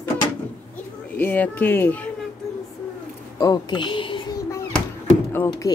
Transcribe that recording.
Okay. Okay. Okay.